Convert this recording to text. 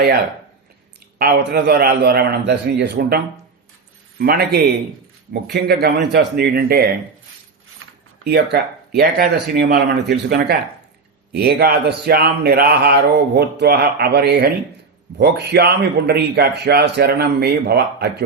ఆలయాలు. ఆ ఉత్తర ద్వారాల ద్వారా మనం దర్శనం చేసుకుంటాం. మనకి ముఖ్యంగా గమనించాల్సింది ఏంటంటే ఈ యొక్క ఏకాదశి నియమాలు మనకు తెలుసు కనుక ఏకాదశ్యాం నిరాహారో భూత్వా అపరేహని భోక్ష్యామి పుండరీకాక్ష శరణం మే భవ అచ్యుత.